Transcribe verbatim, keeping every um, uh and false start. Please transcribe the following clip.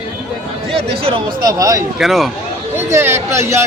যে দেশের অবস্থা ভাই। কেন? এই যে একটা ইয়া।